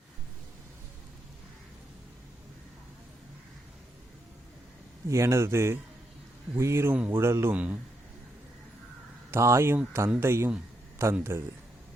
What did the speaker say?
எனது உயிரும் உடலும் தாயும் தந்தையும் தந்தது.